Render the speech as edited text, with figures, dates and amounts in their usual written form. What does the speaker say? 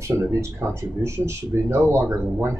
Of each contribution should be no longer than one.